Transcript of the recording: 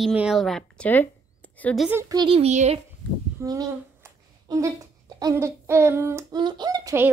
Female raptor. So this is pretty weird, meaning in the trailer.